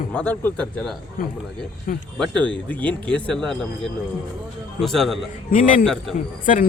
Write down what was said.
ಮಾತಾಡ್ಕೊಳ್ತಾರೆ ಜನ ಮಾಮೂಲಾಗಿ. ಬಟ್ ಇದು ಏನು ಕೇಸೆಲ್ಲ ನಮಗೇನು ಹೊಸದಲ್ಲ. ನಿನ್ನೆ ಮಾತಾಡ್ತಾರೆ. ಸರ್.